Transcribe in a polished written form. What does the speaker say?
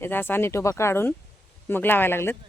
त्याचा असा निटोबा काढून मग लावायला लागलं.